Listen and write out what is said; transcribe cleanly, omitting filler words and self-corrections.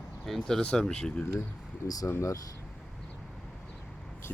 Enteresan bir şekilde insanlar.